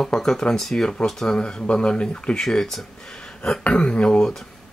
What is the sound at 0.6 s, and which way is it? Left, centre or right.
Speech, centre.